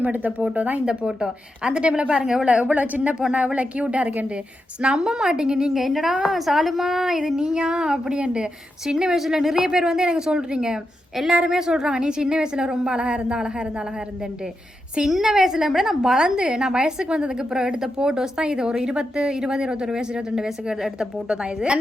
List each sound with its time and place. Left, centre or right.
0.0 s a woman's voice: right
0.9 s speech: right
2.2 s speech: centre
2.5 s a woman's voice: right
4.8 s speech: centre
5.7 s a woman's voice: centre
9.1 s speech: centre
15.0 s speech: centre
16.2 s speech: centre